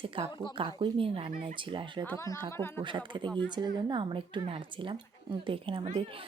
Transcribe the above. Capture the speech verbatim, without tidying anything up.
কাকু, কাকুই মেন রান্নায় ছিল আসলে। তখন কাকু প্রসাদ খেতে গিয়েছিল জন্য আমরা একটু নাড়ছিলাম। তো এখানে আমাদের।